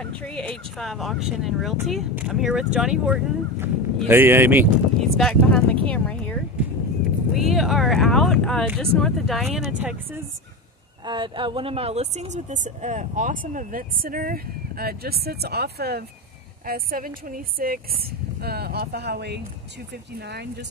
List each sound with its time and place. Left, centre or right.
0.0 s speech: centre
7.3 s speech: centre
11.1 s speech: centre; by 20.4 s right